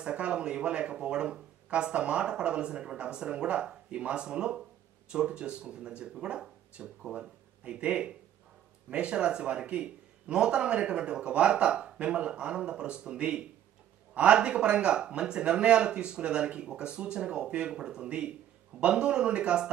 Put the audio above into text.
సకాలంలో ఇవ్వలేకపోవడం, కాస్త మాట పడవలసినటువంటి అవసరం కూడా ఈ మాసంలో చోటు చేసుకుంటుందని చెప్పి కూడా చెప్పుకోవాలి. అయితే మేషరాశి వారికి నూతనమైనటువంటి ఒక వార్త మిమ్మల్ని ఆనందపరుస్తుంది. ఆర్థిక పరంగా మంచి నిర్ణయాలు తీసుకునేదానికి ఒక సూచనగా ఉపయోగపడుతుంది. బంధువుల నుండి కాస్త